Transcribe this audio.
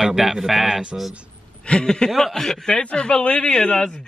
Like that fast. Subs. Thanks for believing in us,